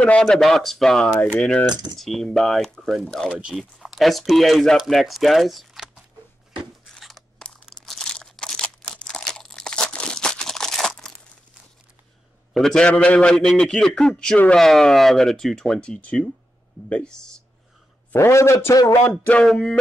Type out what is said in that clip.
On to box 5, inner team by chronology. SPA's up next, guys. For the Tampa Bay Lightning, Nikita Kucherov at a 222 base. For the Toronto